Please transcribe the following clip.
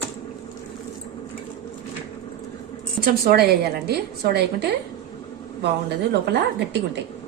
కొంచెం సోడా వేయాలండి. సోడా వేయకుంటే బాగుండదు, లోపల గట్టిగా ఉంటాయి.